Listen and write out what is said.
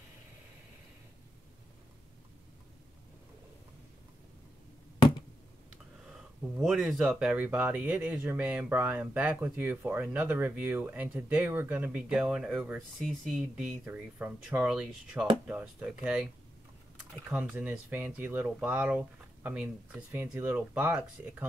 What is up, everybody? It is your man Brian back with you for another review, and today we're going to be going over CCD3 from Charlie's Chalk Dust, okay? It comes in this fancy little bottle. I mean, this fancy little box. It comes